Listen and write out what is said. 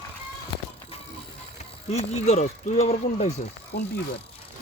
তুই কি করস? তুই আবার কোনটা হইছস? কোন টিউবার?